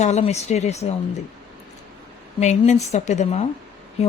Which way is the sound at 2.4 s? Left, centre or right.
Left.